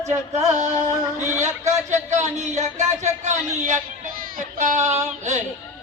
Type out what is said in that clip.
చెక్క. నీ అక్క చెక్క, నీ అక్క చెక్క, నీ అక్క చెక్క. ఏయ్.